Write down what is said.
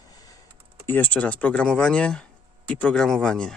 I jeszcze raz programowanie i programowanie.